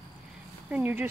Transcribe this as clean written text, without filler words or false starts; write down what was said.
And you just